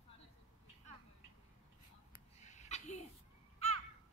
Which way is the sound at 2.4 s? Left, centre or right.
Left.